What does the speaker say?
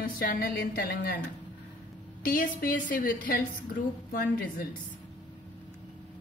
News channel in Telangana. TSPSC withholds Group 1 results.